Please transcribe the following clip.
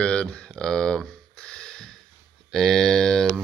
Good. And